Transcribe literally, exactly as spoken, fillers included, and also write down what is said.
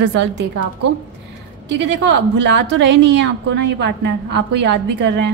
Result देगा आपको, क्योंकि देखो भुला तो रहे नहीं है आपको ना ये पार्टनर, आपको याद भी कर रहे हैं।